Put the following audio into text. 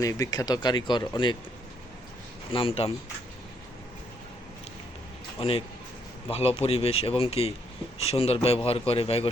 বিখ্যাত কারিগর, অনেক নামটাম, অনেক ভালো পরিবেশ এবং কি সুন্দর ব্যবহার করে।